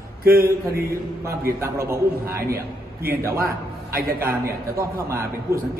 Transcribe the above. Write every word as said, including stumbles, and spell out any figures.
คือคดีความผิดตามพรบอุ้มหายเนี่ยเพียงแต่ว่าอัยการเนี่ยจะต้องเข้ามาเป็นผู้สังเก